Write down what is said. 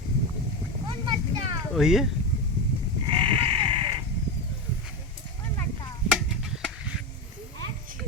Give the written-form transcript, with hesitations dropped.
ওই।